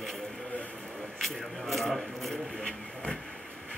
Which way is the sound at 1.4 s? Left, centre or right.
Centre.